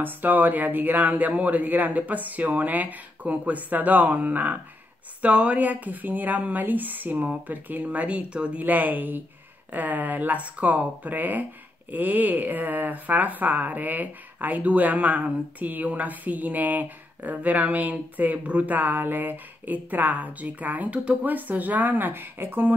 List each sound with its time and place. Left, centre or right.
0.0 s speech: right